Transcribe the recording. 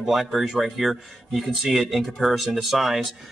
Blackberries right here. You can see it in comparison to size.